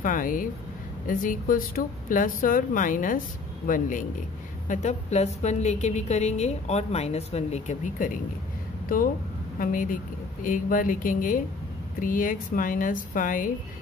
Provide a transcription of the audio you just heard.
5 is equals to plus और -1 लेंगे, मतलब +1 लेके भी करेंगे और -1 लेके भी करेंगे। तो हमें एक बार लिखेंगे 3x minus 5।